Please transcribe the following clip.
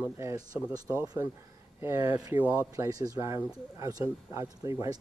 Some of the stuff and a few art places round out of the West.